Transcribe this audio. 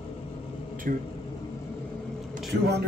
200.